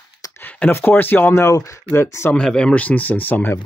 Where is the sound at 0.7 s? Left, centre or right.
Left.